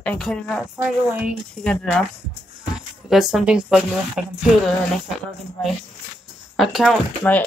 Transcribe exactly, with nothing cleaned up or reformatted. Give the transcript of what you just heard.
I could not find a way to get it up because something's bugging with my computer and I can't log into my account, my.